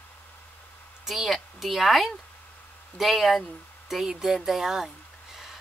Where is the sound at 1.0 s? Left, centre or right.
Centre.